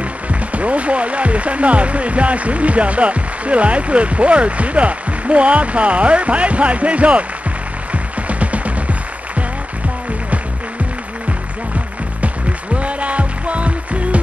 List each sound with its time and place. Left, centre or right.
0.3 s speech: right
7.9 s music: right
12.7 s music: right